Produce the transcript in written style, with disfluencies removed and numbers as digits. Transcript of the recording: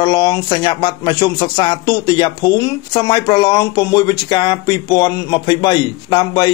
ឡងសញ្ញាបត្រមធ្យមសិក្សាទុតិយភូមិសម័យប្រឡង6វិច្ឆិកា2023 ដើម្បី